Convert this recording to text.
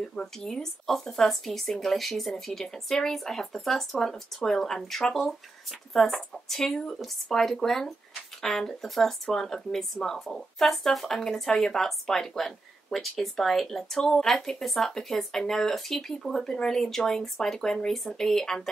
Reviews of the first few single issues in a few different series. I have the first one of Toil and Trouble, the first two of Spider-Gwen, and the first one of Ms. Marvel. First off, I'm going to tell you about Spider-Gwen, which is by Latour. And I picked this up because I know a few people have been really enjoying Spider-Gwen recently, and